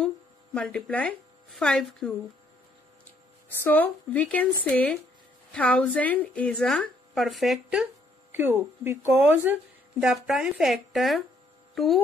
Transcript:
Multiply 5 cube. So we can say 1000 is a perfect cube because the prime factor 2.